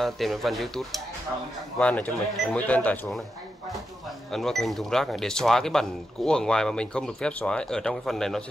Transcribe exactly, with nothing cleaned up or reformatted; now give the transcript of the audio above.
Tìm đến phần YouTube One này cho mình, ấn mũi tên tải xuống này, ấn vào hình thùng rác này để xóa cái bản cũ ở ngoài mà mình không được phép xóa. Ở trong cái phần này nó sẽ.